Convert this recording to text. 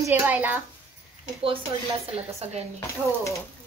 जेवायला. उपवास सोडला असेल आता सगळ्यांनी. हो.